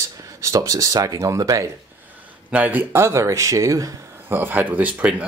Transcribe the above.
Stops it sagging on the bed. Now the other issue that I've had with this printer